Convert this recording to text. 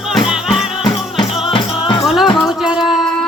ઘોડાવાળો ઘૂમતો તો. બોલો બહુચર.